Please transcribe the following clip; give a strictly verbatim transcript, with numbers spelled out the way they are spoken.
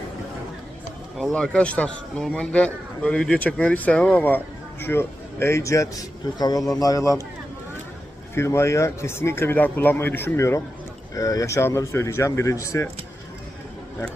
Vallahi arkadaşlar, normalde böyle video çekmeleri hiç sevmem ama şu A-Jet Türk Hava Yolları'nda ayrılan firmayı kesinlikle bir daha kullanmayı düşünmüyorum. Ee, yaşananları söyleyeceğim. Birincisi.